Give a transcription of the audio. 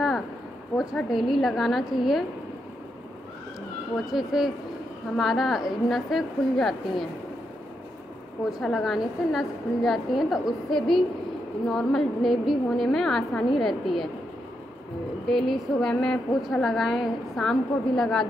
पोछा डेली लगाना चाहिए। पोछे से हमारा नसें खुल जाती हैं, पोछा लगाने से नस खुल जाती हैं, तो उससे भी नॉर्मल डिलीवरी होने में आसानी रहती है। डेली सुबह में पोछा लगाएं, शाम को भी लगा।